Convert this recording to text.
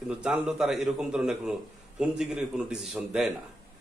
কিন্তু জানলেও তারা এরকম ধরনের কোনো হুমজিগিরির কোনো ডিসিশন দেয় না।